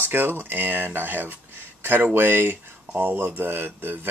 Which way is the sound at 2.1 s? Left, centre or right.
Right.